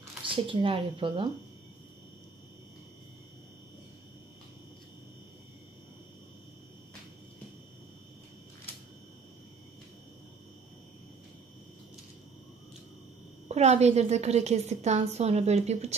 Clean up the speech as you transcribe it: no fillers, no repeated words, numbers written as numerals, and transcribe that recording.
Şekiller yapalım. Kurabiyeleri de kare kestikten sonra böyle bir bıçak.